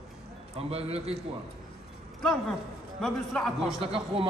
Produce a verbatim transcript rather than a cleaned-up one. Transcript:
ئەم بەرگەکەی کووە؟ بە بسرعة. گۆشتەکە خۆ.